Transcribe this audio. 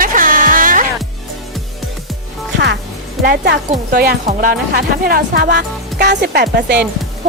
นะคะ ค่ะ และจากกลุ่มตัวอย่างของเรานะคะทำให้เราทราบว่า 98%